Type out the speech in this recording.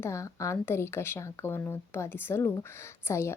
ಆಂತರಿಕ ಶಾಖವನ್ನು ಉತ್ಪಾದಿಸಲು ಸಹಾಯ.